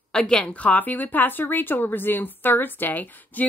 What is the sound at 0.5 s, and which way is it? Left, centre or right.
Speech, left.